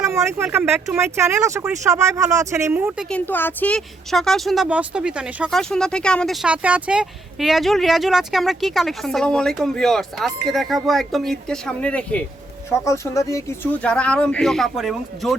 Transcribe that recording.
আসসালামু আলাইকুম, welcome back to my channel. আশা করি সবাই ভালো আছেন। এই মুহূর্তে কিন্তু আছি সকাল সন্ধ্যা বস্ত্রবিতানে। সকাল সন্ধ্যা থেকে আমাদের সাথে আছে রিয়াজুল। রিয়াজুল, আজকে আমরা কি কালেকশন আসসালামু আলাইকুম ভিউয়ার্স, আজকে দেখাবো একদম ঈদকে সামনে রেখে সকাল সন্ধ্যা দিয়ে কিছু যারা আরামপ্রিয় কাপড় এবং জোর।